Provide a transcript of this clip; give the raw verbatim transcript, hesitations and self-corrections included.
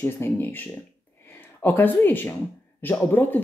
Jest najmniejszy. Okazuje się, że obroty